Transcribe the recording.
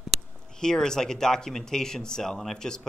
Here is like a documentation cell, and I've just put